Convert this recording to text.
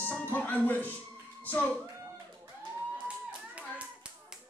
Song called I Wish. So.